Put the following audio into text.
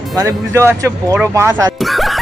মানে বুঝতে পারছো বড় বাঁশ।